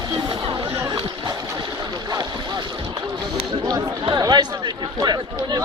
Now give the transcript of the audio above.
Давай сюди, пояс.